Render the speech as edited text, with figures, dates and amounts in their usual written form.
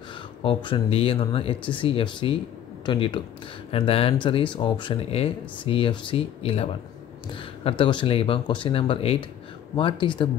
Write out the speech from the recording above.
Option D എന്ന് പറഞ്ഞാൽ HCFC 22. And the answer is option A, CFC 11. അടുത്ത ക്വസ്റ്റ്യനിലേക്ക് പോകാം. Question number 8, what is the